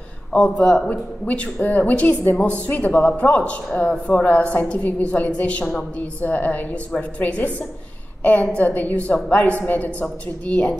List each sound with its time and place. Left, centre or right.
0.3 s a woman's voice: centre